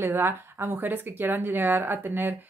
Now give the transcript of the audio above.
Le da a mujeres que quieran llegar a tener.